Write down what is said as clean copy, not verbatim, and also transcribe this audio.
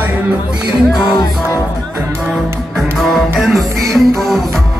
And the feeling goes on and on and on, and the feeling goes on.